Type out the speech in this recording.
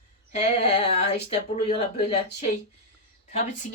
He işte buluyorlar böyle şey. Tabii.